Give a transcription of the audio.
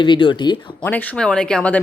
ভিডিওটি অনেক সময় অনেকে আমাদের।